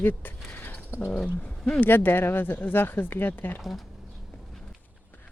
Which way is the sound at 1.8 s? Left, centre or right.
Left.